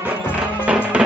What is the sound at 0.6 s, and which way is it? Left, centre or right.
Music, centre.